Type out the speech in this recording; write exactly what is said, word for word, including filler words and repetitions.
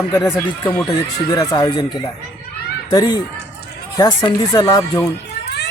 काम करण्यासाठी इतकं मोठं एक शिबिराचं आयोजन केलं आहे. तरी ह्या संधीचा लाभ घेऊन.